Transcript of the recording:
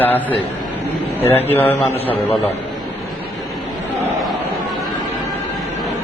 আছে, এরা কিভাবে মানুষ হবে বলো?